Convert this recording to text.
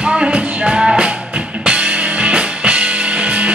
Only child.